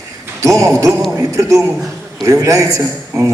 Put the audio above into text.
Думав, думав і придумав. Виявляється,